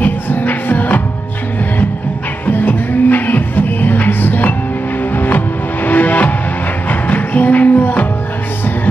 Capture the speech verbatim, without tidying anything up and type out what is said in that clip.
It's unfortunate that when we feel stuck, we can roll ourselves.